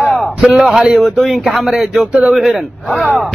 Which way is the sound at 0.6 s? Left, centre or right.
Right.